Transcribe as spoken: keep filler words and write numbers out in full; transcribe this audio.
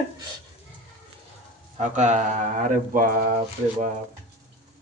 हा का, अरे बाप रे बाप.